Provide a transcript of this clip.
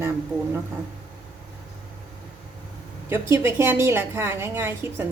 น้ำปูนเนาะค่ะ จบคลิปไปแค่นี้แหละค่ะ ง่ายๆ คลิปสั้น